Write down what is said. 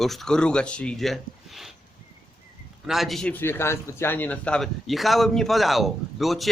Już tylko rugać się idzie. No a dzisiaj przyjechałem specjalnie na stawy. Jechałem, nie padało. Było